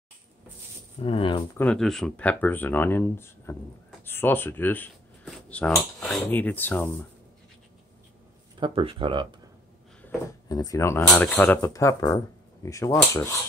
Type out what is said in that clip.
I'm going to do some peppers and onions and sausages. So I needed some peppers cut up. And if you don't know how to cut up a pepper, you should watch this.